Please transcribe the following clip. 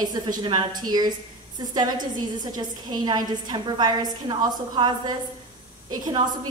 A sufficient amount of tears. Systemic diseases such as canine distemper virus can also cause this. It can also be